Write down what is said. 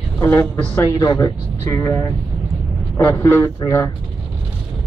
Along the side of it to offload there.